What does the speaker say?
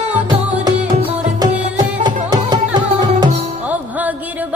উদরে মোর খেলে সোনা। অভাগীর।